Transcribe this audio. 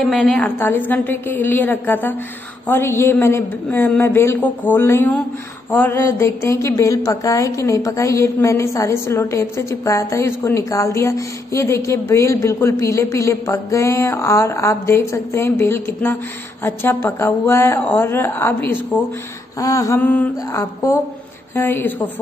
मैंने 48 घंटे के लिए रखा था और ये मैं बेल को खोल रही हूँ और देखते हैं कि बेल पका है कि नहीं पका है। ये मैंने सारे सेलो टेप से चिपकाया था, इसको निकाल दिया। ये देखिए बेल बिल्कुल पीले पीले पक गए हैं और आप देख सकते हैं बेल कितना अच्छा पका हुआ है। और अब इसको हम आपको इसको।